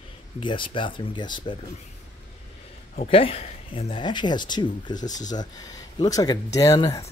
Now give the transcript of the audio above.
Guest bathroom, guest bedroom. Okay, and that actually has two, because this is a, it looks like a den.